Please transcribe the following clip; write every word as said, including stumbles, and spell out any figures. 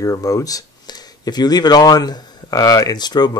Modes. If you leave it on uh, in strobe